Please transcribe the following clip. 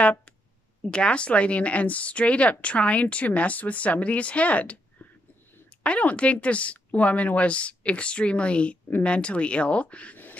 Up gaslighting and straight up trying to mess with somebody's head. I don't think this woman was extremely mentally ill.